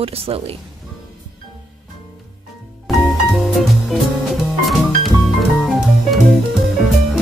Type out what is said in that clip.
Slowly.